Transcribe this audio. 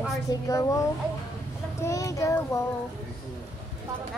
Tigger Wolf. Tigger Wolf.